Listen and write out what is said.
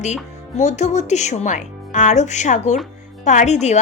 মধ্যবর্তী সময় আরব সাগর পাড়ি দেওয়া।